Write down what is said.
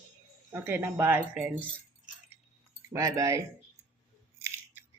ఓకేనా? Bye friends, bye bye.